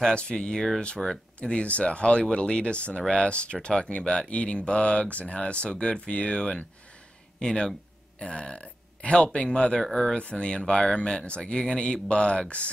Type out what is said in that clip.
Past few years where these Hollywood elitists and the rest are talking about eating bugs and how it's so good for you and, you know, helping Mother Earth and the environment. And it's like, you're going to eat bugs.